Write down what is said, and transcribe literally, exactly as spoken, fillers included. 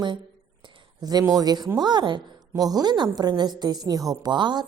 Зимові хмари могли нам принести снігопад.